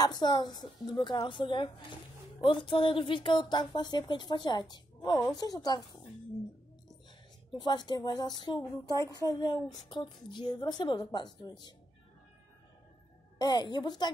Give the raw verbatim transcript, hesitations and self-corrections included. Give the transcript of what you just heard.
Pessoal do meu canal, sou Guilherme. Hoje eu tô fazendo um vídeo que eu tava faz tempo que é de Fortnite. Bom, eu não sei se eu tava. Não faz tempo, mas acho que eu não tava fazer uns quantos dias, uma semana basicamente. É, e eu vou tentar.